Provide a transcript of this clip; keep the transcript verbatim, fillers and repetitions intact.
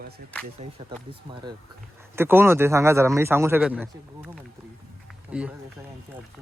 देसाई शताब्दी स्मारक. ते कोण होते सांगा जरा, मी सांगू शकत नाही. गृहमंत्री शंभूराज देसाई यांचे.